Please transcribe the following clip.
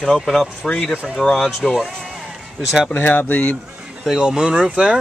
Can open up three different garage doors. We just happen to have the big old moonroof there.